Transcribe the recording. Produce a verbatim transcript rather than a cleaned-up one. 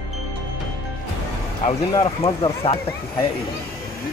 عاوزين نعرف مصدر سعادتك في الحياة إيه؟